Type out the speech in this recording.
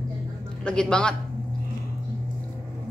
Legit banget.